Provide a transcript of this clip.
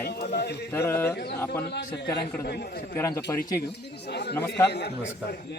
तर आपण शेतकऱ्यांकडे जाऊ, शेतकऱ्यांचा परिचय घेऊ. नमस्कार. नमस्कार.